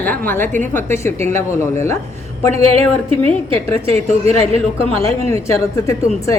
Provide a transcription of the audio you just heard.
मला तिने फक्त शूटिंगला बोलवलेलं, पण वेळेवरती मी केटरच्या इथं उभी राहिली. लोक मला येऊन विचारत होते, तुमचं.